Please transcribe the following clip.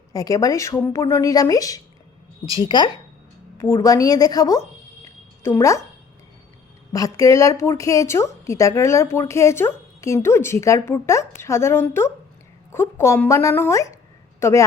একেবারে সম্পূর্ণ নিরামিষ ঝিকার পুর বানিয়ে দেখাবো। তোমরা ভাত কেরালার পুর খেয়েছো, তিতা কেরালার পুর খেয়েছো, কিন্তু ঝিকার পুরটা সাধারণত খুব কম বানানো হয়। তবে।